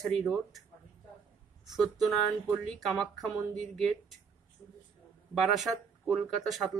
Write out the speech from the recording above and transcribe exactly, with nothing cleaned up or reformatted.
Road, Satyanarayan পল্লী, কামাখ্যা মন্দির gate, Barasat, Kolkata সাত।